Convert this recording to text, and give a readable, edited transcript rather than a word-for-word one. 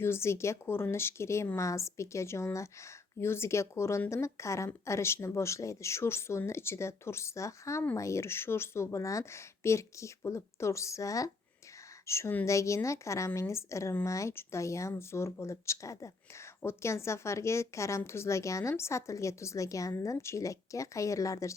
Yuziga ko'rinish kerak emas, bekajonlar. Yuziga ko'rindimi, karam irishni boshlaydi. Sho'r suvni ichida tursa, hamma yeri sho'r suv bilan berkik bo'lib tursa, shundagina karamingiz irimay judayam zo'r bo'lib chiqadi. O'tgan safargi karam tuzlaganim, satilga tuzlagandim, chelakka, qayerlardir.